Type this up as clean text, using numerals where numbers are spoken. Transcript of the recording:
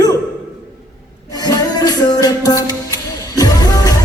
My little soda pop.